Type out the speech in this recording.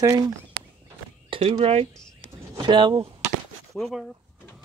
Two rakes, shovel, wheelbarrow.